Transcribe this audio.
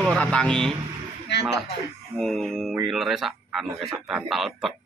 Ora tangi. Malah ngilere sak anu sak bantal bek.